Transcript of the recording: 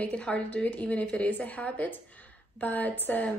Make it hard to do it, even if it is a habit. But